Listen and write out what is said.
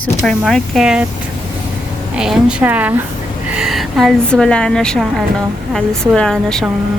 Supermarket. Ayan siya. Halos wala na siyang.